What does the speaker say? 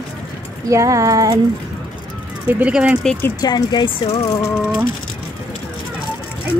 Yan. Bibili kami ng ticket dyan, guys. So, ay,